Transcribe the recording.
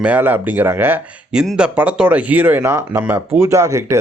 மேலே அப்படிங்கிறாங்க. இந்த படத்தோட ஹீரோயினா நம்ம பூஜா ஹெக்டே.